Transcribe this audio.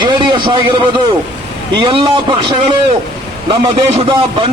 JDS ಆಗಿರ್ಬೋದು, ಈ ಎಲ್ಲ ಪಕ್ಷಗಳು ನಮ್ಮ ದೇಶದ.